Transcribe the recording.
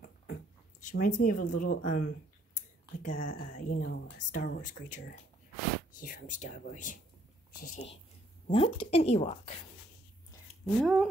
She reminds me of a little, like a, you know, a Star Wars creature. He's from Star Wars. Not an Ewok. No.